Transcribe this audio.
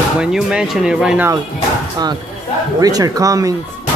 When you mention it right now, Richard Cummings.